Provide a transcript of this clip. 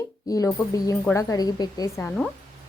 ఈలోపు బియ్యం కూడా కడిగి పెట్టేశాను.